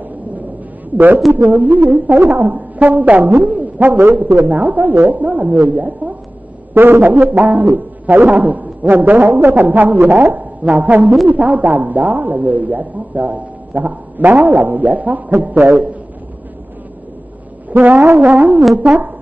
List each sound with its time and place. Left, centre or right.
0.9 s a woman's voice: right
6.7 s a man's voice: right
7.2 s a woman's voice: right
17.6 s music: right
18.1 s a woman's voice: right